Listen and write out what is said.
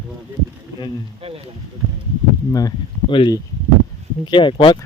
ઓલી શું કહેવાય, કોક.